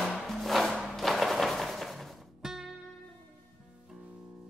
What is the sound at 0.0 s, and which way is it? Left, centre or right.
Music, centre.